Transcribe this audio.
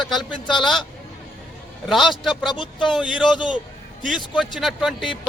కల్పించాలా? రాష్ట్ర ప్రభుత్వం ఈరోజు తీసుకొచ్చినటువంటి